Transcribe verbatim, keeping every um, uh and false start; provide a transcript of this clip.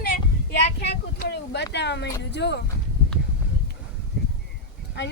ને એ આખે આખું થોડું બતાવવા માંડ્યું, જો.